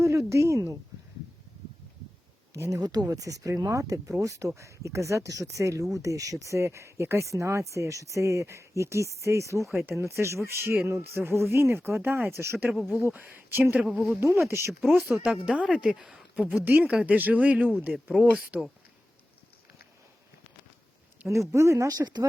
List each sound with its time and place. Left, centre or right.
0.0 s a sound: right
2.6 s speech: right
12.6 s speech: centre
13.0 s speech: right
13.8 s speech: centre
14.2 s speech: right
14.7 s a woman's voice: centre
16.6 s a woman's voice: right
21.5 s speech: right
21.8 s speech: right